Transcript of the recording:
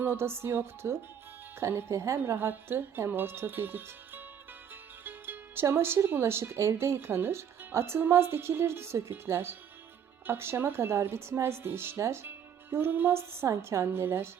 Odası yoktu. Kanepe hem rahattı hem ortopedik. Çamaşır bulaşık elde yıkanır, atılmaz dikilirdi sökükler. Akşama kadar bitmezdi işler, yorulmazdı sanki anneler.